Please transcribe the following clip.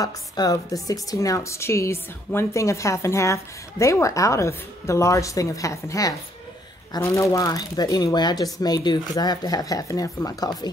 Box of the 16-ounce cheese, one thing of half and half. They were out of the large thing of half and half. I don't know why, but anyway, I just may do because I have to have half and half for my coffee.